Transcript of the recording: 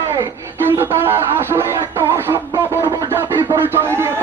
কিন্তু তারা আসলে একটা অসভ্য বর্বর জাতির পরিচয় দিয়ে।